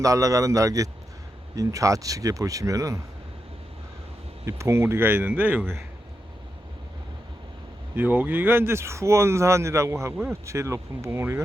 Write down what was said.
날아가는 날개인 좌측에 보시면은 이 봉우리가 있는데 여기가 이제 수원산이라고 하고요. 제일 높은 봉우리가.